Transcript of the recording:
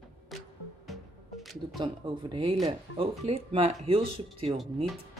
Dat doe ik dan over de hele ooglid, maar heel subtiel. Niet.